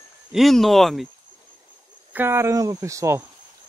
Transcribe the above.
Enorme. Caramba, pessoal.